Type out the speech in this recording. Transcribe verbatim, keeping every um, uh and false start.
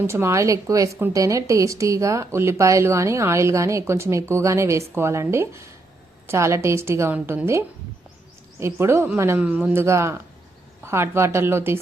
కొంచెం ఆయిల్ ఎక్కువ వేసుకుంటేనే టేస్టీగా, ఉల్లిపాయలు కానీ ఆయిల్ కానీ కొంచెం ఎక్కువగానే వేసుకోవాలండి, చాలా టేస్టీగా ఉంటుంది. ఇప్పుడు మనం ముందుగా హాట్ వాటర్లో తీసు.